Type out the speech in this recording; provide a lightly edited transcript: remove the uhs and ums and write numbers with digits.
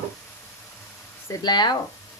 เสร็จแล้ว